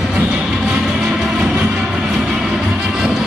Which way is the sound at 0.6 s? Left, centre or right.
Centre.